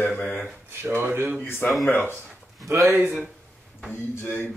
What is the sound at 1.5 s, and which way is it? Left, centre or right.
Speech, left.